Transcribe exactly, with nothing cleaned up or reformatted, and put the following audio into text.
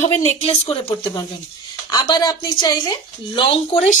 Necklace করে পরতে পারবেন, আবার আপনি চাইলে লং করে।